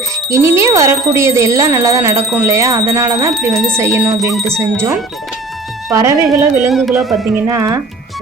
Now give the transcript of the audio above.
இனிமே வரக்கூடியது எல்லாம் நல்லா தான் நடக்கும் இல்லையா? அதனால தான் இப்படி வந்து செய்யணும் அப்படின்ட்டு செஞ்சோம். பறவைகளோ விலங்குகளோ பார்த்திங்கன்னா.